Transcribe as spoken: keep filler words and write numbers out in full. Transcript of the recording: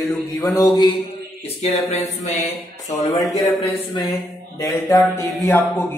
Given होगी इसके reference में, सॉल्वेंट के रेफरेंस में, डेल्टा टी भी आपको।